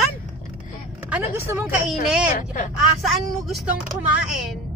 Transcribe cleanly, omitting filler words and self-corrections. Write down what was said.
Ano gusto mong kainin? Ah, saan mo gustong kumain?